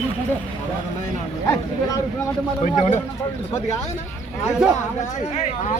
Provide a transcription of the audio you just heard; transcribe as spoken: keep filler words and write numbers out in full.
కొద్దిగా.